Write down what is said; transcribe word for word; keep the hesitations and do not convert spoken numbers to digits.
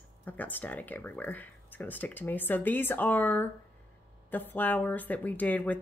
I've got static everywhere. It's gonna stick to me. So these are the flowers that we did with